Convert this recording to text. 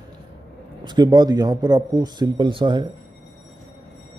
उसके बाद यहाँ पर आपको सिंपल सा है।